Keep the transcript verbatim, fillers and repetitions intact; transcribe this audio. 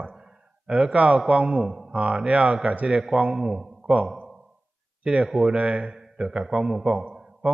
而告光目啊，了共这个光目讲，这个佛呢，就共光目讲。讲。